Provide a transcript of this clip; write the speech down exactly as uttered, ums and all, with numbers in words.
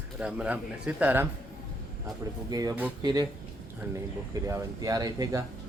રામ રામ ને સીતારામ. આપણે પૂગે બોખીરે અને બોખીરે આવે ત્યારે થઈ ગયા.